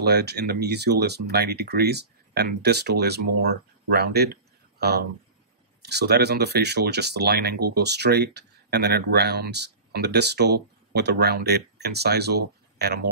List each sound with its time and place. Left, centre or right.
0.0 s speech: right